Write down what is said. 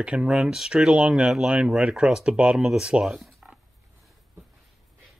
I can run straight along that line right across the bottom of the slot.